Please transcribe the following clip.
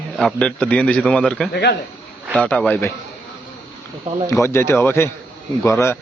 আপডেটটা দিয়ে দিয়েছি তোমাদেরকে। Tata, bye bye. ঘর যাইতে হবে, ঘরে।